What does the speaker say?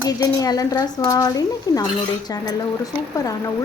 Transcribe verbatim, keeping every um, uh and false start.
Jenny அலன்ராஸ் வால். இன்றைக்கி நம்மளுடைய சேனலில் ஒரு சூப்பரான.